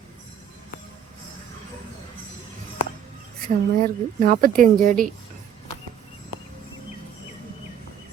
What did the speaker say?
செம்மையாக இருக்குது. 45 அடி.